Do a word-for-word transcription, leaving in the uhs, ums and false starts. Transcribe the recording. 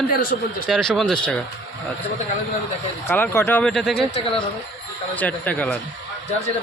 তেরোশো পঞ্চাশ। তেরোশো পঞ্চাশ টাকা। আচ্ছা, এটার মধ্যে কালারগুলো আমি দেখাই দিচ্ছি। কালার কটা হবে এটা থেকে? চারটা কালার হবে। চারটা কালার। যার যেটা।